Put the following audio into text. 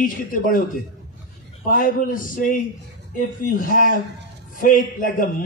बीज कितने बड़े होते हैं। Bible is saying if you have faith like the